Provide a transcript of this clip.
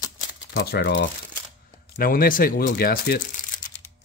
Pops right off. Now when they say oil gasket,